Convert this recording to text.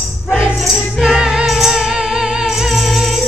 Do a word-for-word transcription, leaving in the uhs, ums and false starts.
Praising his name.